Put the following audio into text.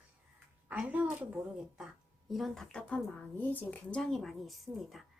알다가도 모르겠다. 이런 답답한 마음이 지금 굉장히 많이 있습니다.